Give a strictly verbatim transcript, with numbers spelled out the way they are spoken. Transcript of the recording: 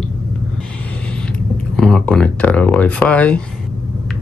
Vamos a conectar al Wi-Fi.